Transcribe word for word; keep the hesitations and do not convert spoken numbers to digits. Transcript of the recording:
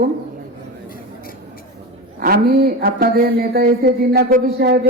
আমি আপনাদের নেতা এসে জিন্না কবির সাহেবের।